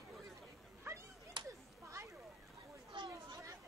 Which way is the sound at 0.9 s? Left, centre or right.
Right.